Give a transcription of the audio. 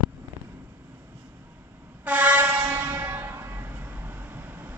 (no speech)